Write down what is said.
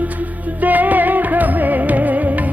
தேகமே.